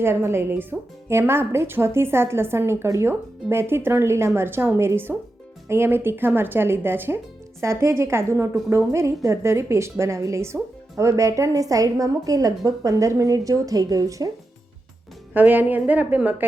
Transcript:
જારમાં લઈ લઈશું. એમાં આપણે 6થી 7 લસણની કળીઓ, 2થી 3 લીલા મરચાં ઉમેરીશું. અહીંયા મેં તીખા મરચાં લીધા છે. સાથે જ એક આદુનો ટુકડો ઉમેરી દરદરી પેસ્ટ બનાવી લઈશું. હવે બેટરને સાઈડમાં મૂકી લગભગ 15 મિનિટ જેવું થઈ ગયું છે. હવે આની અંદર આપણે મકાઈ